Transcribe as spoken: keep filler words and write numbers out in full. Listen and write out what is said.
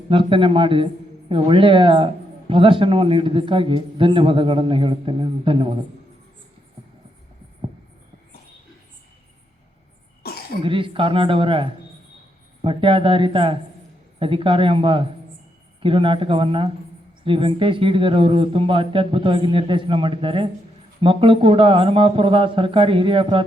ನರ್ತನೆ ಮಾಡಿ ಒಳ್ಳೆಯ ಪ್ರದರ್ಶನವನ್ನು ನೀಡಿದ್ದಕ್ಕಾಗಿ ಧನ್ಯವಾದಗಳನ್ನು ಹೇಳುತ್ತೇನೆ. ಧನ್ಯವಾದಗಳು. ಗಿರೀಶ್ ಕಾರ್ನಾಡ್ ಅವರ ಪಠ್ಯಾಧಾರಿತ ಅಧಿಕಾರ ಎಂಬ ಕಿರುನಾಟಕವನ್ನು ಶ್ರೀ ವೆಂಕಟೇಶ್ ಈಡ್ಗರ್ ಅವರು ತುಂಬ ಅತ್ಯದ್ಭುತವಾಗಿ ನಿರ್ದೇಶನ ಮಾಡಿದ್ದಾರೆ. ಮಕ್ಕಳು ಕೂಡ ಹನುಮಾಪುರದ ಸರ್ಕಾರಿ ಹಿರಿಯ ಪ್ರಾಥಮಿಕ.